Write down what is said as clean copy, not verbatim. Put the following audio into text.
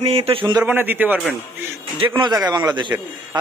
আপনি তো সুন্দরবনে দিতে পারবেন যে কোনো জায়গায় বাংলাদেশের।